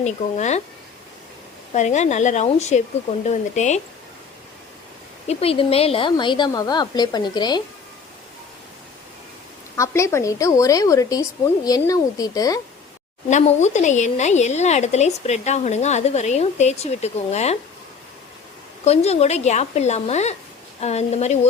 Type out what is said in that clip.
பண்ணிக்கோங்க. பாருங்கள், நல்ல ரவுண்ட் ஷேப்க்கு கொண்டு வந்துட்டேன். இப்போ இது மேலே மைதா மாவை அப்ளை பண்ணிக்கிறேன். அப்ளை பண்ணிவிட்டு ஒரே ஒரு டீஸ்பூன் எண்ணெய் ஊற்றிட்டு நம்ம ஊற்றின எண்ணெய் எல்லா இடத்துலையும் ஸ்ப்ரெட் ஆகணுங்க. அது வரையும் தேய்ச்சி விட்டுக்கோங்க. கொஞ்சம் கூட கேப் இல்லாமல் இந்த மாதிரி.